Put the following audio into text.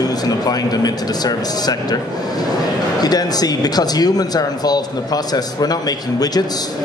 And applying them into the services sector. You then see, because humans are involved in the process, we're not making widgets.